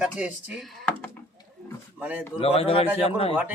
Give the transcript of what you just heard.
কাছে এসেছি, মানে দুর্ঘটনাটা যখন ঘটে।